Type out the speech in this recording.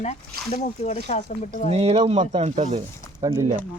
എന്റെ മൂക്കി കൂടെ ശ്വാസം വിട്ട്. നീല ഉമ്മത്താണ് ഇട്ടത്, കണ്ടില്ലേ?